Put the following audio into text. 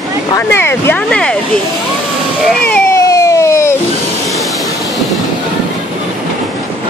Ó a neve, ó a neve. Ei!